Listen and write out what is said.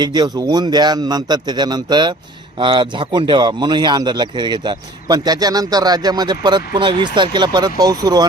एक दिवस ऊन द्या, नंतर त्याच्यानंतर झाकून ठेवा, म्हणून हे अंदाज लक्षात घ्यायचा. पण त्याच्यानंतर राज्यामध्ये परत पुन्हा 20 तारखेला परत पाऊस सुरू होणार.